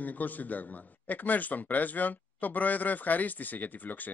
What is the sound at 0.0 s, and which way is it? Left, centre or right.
A man's voice, left.